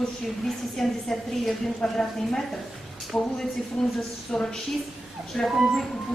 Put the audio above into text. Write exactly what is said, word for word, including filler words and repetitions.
Площею двісті сімдесят три і один квадратний метр по вулиці Фрунзе, сорок шість шляхом викупу.